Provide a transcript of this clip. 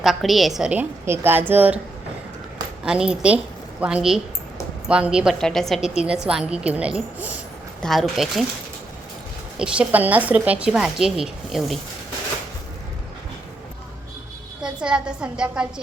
काकडी आहे, सॉरी, हे गाजर आणि इथे वांगी. वांगी बटाट्यासाठी तीनच वांगी घेऊन आली, 10 रुपयाची. 150 रुपयाची भाजी आहे ही एवढी. तर चला, आता संध्याकाळचे.